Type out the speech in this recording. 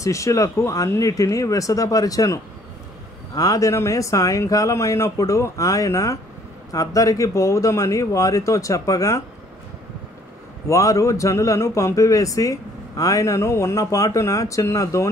శిష్యులకు అన్నిటినీ విశదపరిచెను. ఆ దినమే సాయంకాలమైనప్పుడు ఆయన అద్దరికి పోవుదమని వారితో చెప్పగా, వారు జనులను పంపివేసి ఆయనను ఉన్నపాటున చిన్న దోణి.